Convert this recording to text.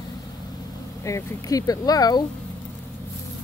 And if you keep it low,